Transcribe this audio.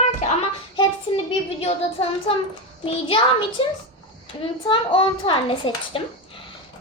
Ki ama hepsini bir videoda tanıtamayacağım için tam 10 tane seçtim.